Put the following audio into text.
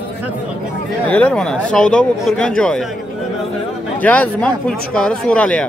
Akalar, mana savdo bo'lib turgan joyi. Jazman pul chiqarib so'ralyapti.